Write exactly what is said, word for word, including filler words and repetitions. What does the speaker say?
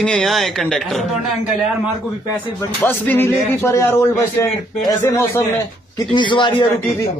नहीं है यहाँ एक कंडक्टर। अंकल यार मार को भी पैसे बस भी नहीं लेगी पर यार old bus stand ऐसे मौसम में कितनी सवारियां रुकी थी।